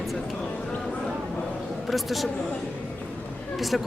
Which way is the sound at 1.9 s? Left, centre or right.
Centre.